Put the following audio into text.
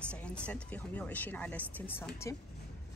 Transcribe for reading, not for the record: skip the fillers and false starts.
90 سنت، فيهم 120 على 60 سنتيم.